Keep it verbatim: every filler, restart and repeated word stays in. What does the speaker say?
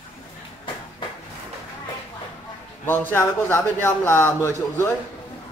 Vâng, xe mới có giá bên em là mười triệu rưỡi.